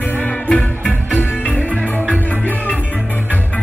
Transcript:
En la combinación.